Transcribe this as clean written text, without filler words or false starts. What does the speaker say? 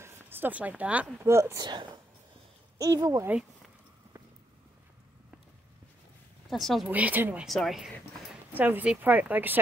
Stuff like that, but either way, that sounds weird anyway, sorry. So obviously, like I said,